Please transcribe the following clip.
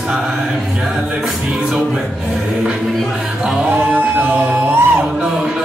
Time, galaxies away. Oh no, oh no, no.